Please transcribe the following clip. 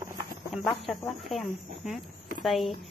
Em bóc cho các bác xem. Dây.